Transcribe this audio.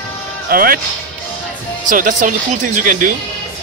Alright? So that's some of the cool things you can do.